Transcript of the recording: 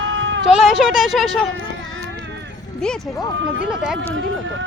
চলো এসো, এটা এসো এসো। দিয়েছে গো ওখানে, দিল তো একজন দিল তো।